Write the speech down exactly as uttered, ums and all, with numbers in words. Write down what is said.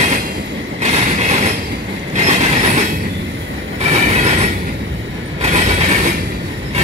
(no speech)